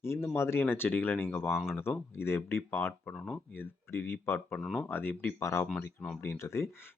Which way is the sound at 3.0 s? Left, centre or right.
Centre.